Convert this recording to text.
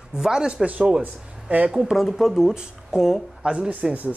Várias pessoas comprando produtos com as licenças.